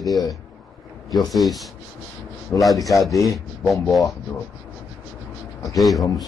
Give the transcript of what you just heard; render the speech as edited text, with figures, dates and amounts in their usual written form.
Que eu fiz do lado de cá de bombordo. Ok? Vamos.